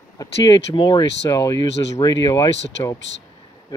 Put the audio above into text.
A T.H. Mori cell uses radioisotopes.